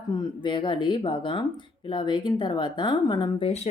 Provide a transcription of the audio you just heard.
వేగాలి బాగా. ఇలా వేగిన తర్వాత మనం పేస్ట్.